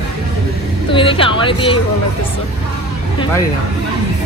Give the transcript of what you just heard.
তুমি দেখে আমারে দিয়েই বলাইতেছো। পারি না।